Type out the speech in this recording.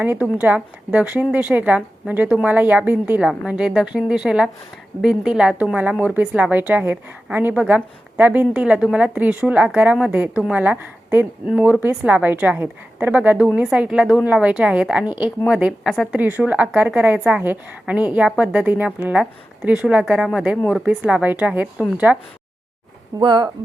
आणि तुमच्या दक्षिण दिशेला म्हणजे तुम्हाला या भिंतीला म्हणजे दक्षिण दिशेला भिंतीला तुम्हाला मोरपीस लावायचे आहेत. आणि बघा त्या भिंतीला तुम्हाला त्रिशूल आकारामध्ये तुम्हाला ते मोरपीस लावायचे आहेत. तर बघा दोन्ही साईडला दोन लावायचे आहेत आणि एक मध्ये असा त्रिशूल आकार करायचा आहे आणि या पद्धतीने आपल्याला त्रिशूल आकारामध्ये मोरपीस लावायचे आहेत तुमच्या व.